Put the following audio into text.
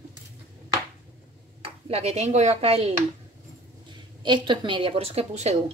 La que tengo yo acá, esto es media, por eso que puse dos.